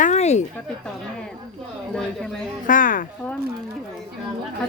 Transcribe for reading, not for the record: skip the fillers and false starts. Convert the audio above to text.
ได้ ก็ติดต่อแม่เลยใช่ไหม ค่ะ เพราะว่ามีอยู่เขา